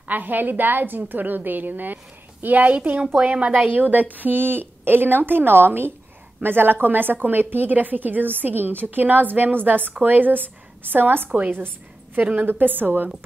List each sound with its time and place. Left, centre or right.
0.1 s a woman's voice: right